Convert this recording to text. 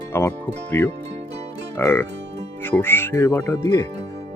আমার খুব প্রিয়। আর সর্ষে বাটা দিয়ে।